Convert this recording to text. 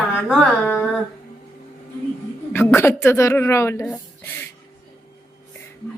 गच्च धरून राहुल.